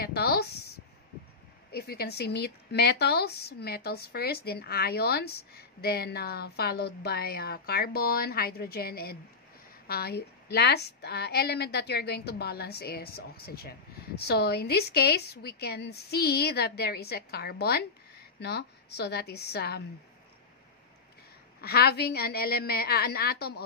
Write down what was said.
Metals. If you can see metals first, then ions, then followed by carbon, hydrogen, and last element that you're going to balance is oxygen. So in this case, we can see that there is a carbon, no? So that is having an element, an atom.